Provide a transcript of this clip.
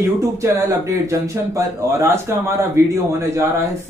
YouTube channel update junction पर। और आज का हमारा वीडियो होने जा रहा है।